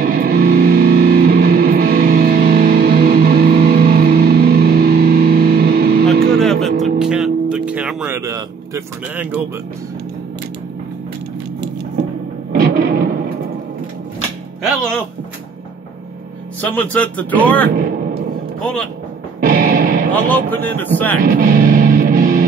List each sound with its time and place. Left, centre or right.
0.0 s music: right
6.3 s music: centre
12.5 s music: right
16.6 s speech: centre
18.6 s music: centre
19.4 s music: right
20.1 s speech: centre
21.2 s music: right